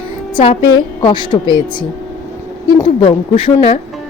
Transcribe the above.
চাপে কষ্ট পেয়েছি। কিন্তু বঙ্কুসোনা।